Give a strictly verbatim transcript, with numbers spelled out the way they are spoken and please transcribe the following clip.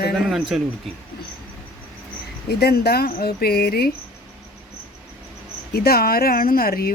തന്നെ കാണിച്ചാൽ കൊടുക്കി. ഇതെന്താ ഏ, പേര്? ഇതാരാണെന്ന് അറിയൂ.